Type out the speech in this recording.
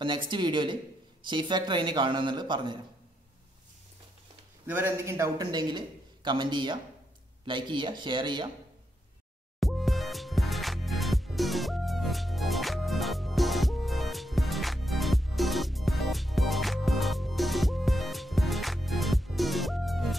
അപ്പോൾ നെക്സ്റ്റ് വീഡിയോയിൽ shape factor എങ്ങനെ കാണുക എന്നുള്ളത് പറഞ്ഞുതരാം. ഇതുവരെ എന്തെങ്കിലും ഡൗട്ട് ഉണ്ടെങ്കിൽ കമൻറ്റ് ചെയ്യുക, ലൈക്ക് ചെയ്യുക, ഷെയർ ചെയ്യുക.